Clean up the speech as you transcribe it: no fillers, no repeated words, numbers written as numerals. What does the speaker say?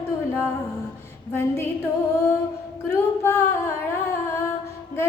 तुला वंदितो कृपाळा.